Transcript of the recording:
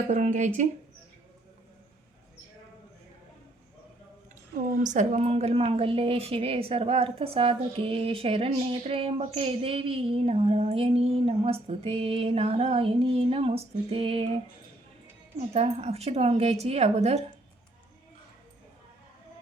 करून घ्यायची. ओम सर्वमंगल मांगल्ये शिवे सर्वार्थ साधके शरण्ये त्र्यंबके देवी नारायणी नमस्तुते, नारायणी नमस्तुते. आता अक्षत वाहून घ्यायची अगोदर.